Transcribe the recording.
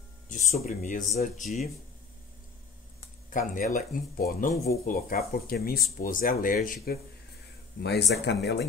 De sobremesa de canela em pó. Não vou colocar porque a minha esposa é alérgica, mas a canela